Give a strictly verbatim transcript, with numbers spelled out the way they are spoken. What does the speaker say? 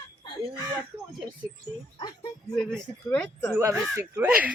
You have comment dire secret? You have a secret? You have a secret.